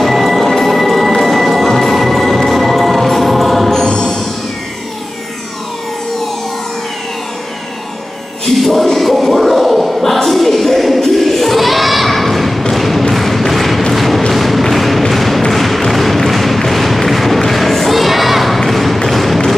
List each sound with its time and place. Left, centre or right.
0.0 s music: centre
3.9 s music: centre
8.5 s music: centre
10.0 s a sound: centre
12.7 s thump: centre
13.9 s a sound: centre
15.5 s thump: centre